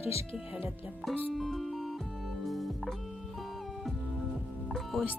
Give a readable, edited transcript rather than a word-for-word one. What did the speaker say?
Трішки геля для посуду. Ось.